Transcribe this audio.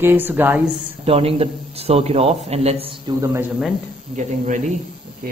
Okay, so guys, turning the circuit off and let's do the measurement. Getting ready.